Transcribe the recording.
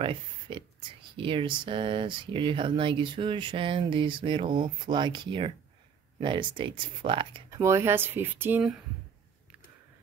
Fit. Here it says, here you have Nike swoosh and this little flag here, United States flag. Well, it has 15.